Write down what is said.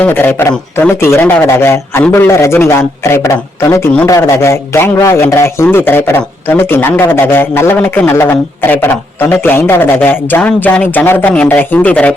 திரைப்படம். 92வதாக அன்புள்ள ரஜினிகாந்த் திரைப்படம். 93வதாக கேங்வா என்ற ஹிந்தி திரைப்படம். 94வதாக நல்லவனுக்கு நல்லவன் திரைப்படம். 95வதாக ஜான் ஜானி ஜனார்தன் என்ற ஹிந்தி திரைப்படம்.